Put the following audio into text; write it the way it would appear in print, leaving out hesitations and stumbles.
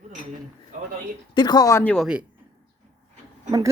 เอาต่ออีก ติดคออ่อนอยู่บ่พี่ มันคือ